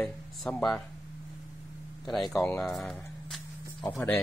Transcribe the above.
63. Cái này còn ổ HD.